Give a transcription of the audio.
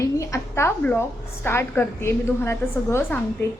मी आत्ता blog start करते. मी तुम्हाला आता सगळं सांगते.